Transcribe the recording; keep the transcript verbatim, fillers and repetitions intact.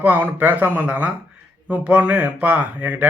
அப்பா அவனு பேசாமல் இருந்தானா. இவன் போன்னு, அப்பா எங்கள்.